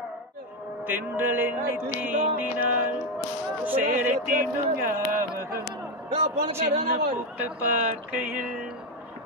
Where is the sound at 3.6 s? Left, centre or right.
Right.